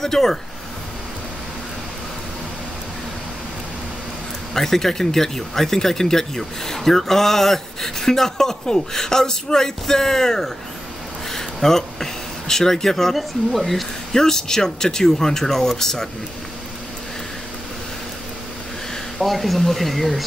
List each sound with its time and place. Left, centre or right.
0.0 s speech: centre
4.6 s speech: centre
11.3 s a sound: centre
13.1 s speech: centre
14.1 s speech: centre
19.1 s speech: centre